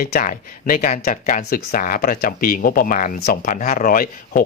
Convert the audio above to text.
จ่ายในการจัดการศึกษาประจำปีงบประมาณ